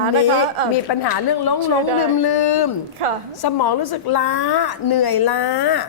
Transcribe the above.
นี้ นะคะ มีปัญหาเรื่องหลงหลงลืมลืม ค่ะ สมองรู้สึกล้า เหนื่อยล้า